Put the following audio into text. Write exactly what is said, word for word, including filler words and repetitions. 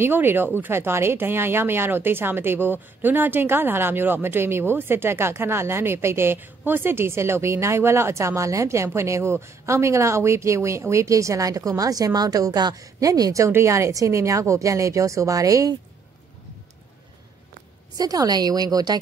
မိခိုးတွေတော့ဥထွက်သွားတယ်။ဒဏ်ရာရမရတော့သေချာမသိဘူး။လူနာတင်ကားလာတာမျိုးတော့မတွေးမိဘူး။စစ်တပ်ကခဏလမ်းတွေပိတ်တယ်။ဟိုစစ်တီစစ်လုပ်ပြီးနိုင်ဝက်လောက်အကြာမှာလမ်းပြန်ဖွင့်နေဟုအောင်မင်္ဂလာအဝေးပြေးဝင်အဝေးပြေးရင်လိုင်းတစ်ခုမှရင်မောင်းတဦးကမျက်မြင်ကြုံတွေ့ရတဲ့အခြေအနေများကိုပြန်လည်ပြောဆိုပါတယ်။စစ်ထောက်လမ်းရေးဝင်ကိုတိုက်